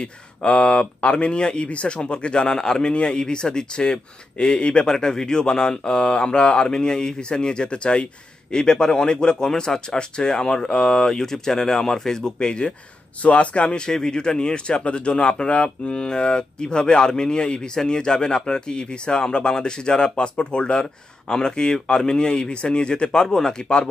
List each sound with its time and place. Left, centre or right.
0.0 s speech: left
13.2 s speech: left
15.9 s speech: centre